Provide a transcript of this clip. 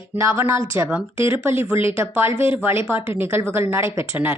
நவநாள் ஜெபம், திருப்பலி உள்ளிட்ட பல்வேறு வழிபாட்டு நிகழ்வுகள் நடைபெற்றன.